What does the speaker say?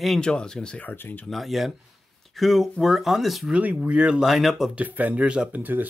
Angel. I was going to say Archangel, not yet. Who were on this really weird lineup of defenders up until this